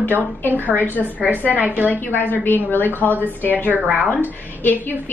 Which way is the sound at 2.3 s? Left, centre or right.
Left.